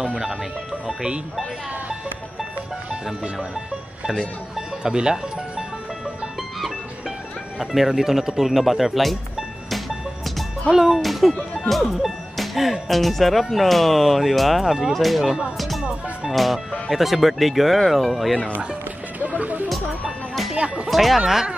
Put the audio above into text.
Muna kami. Okay? Ito lang din ang ano. Kabila. At meron dito natutulog na butterfly. Hello! Ang sarap no, di ba? Sabi ko sa'yo. Oh, ito si birthday girl. Ayan oh. Double purpose pag nangati ako. Kaya nga.